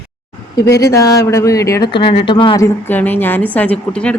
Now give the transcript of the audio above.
ഇവരിതാ ഇവിടെ വീഡിയോ എടുക്കണ കണ്ടിട്ട് മാറി നിൽക്കുകയാണ്. ഞാൻ സജക്കുട്ടിനെ.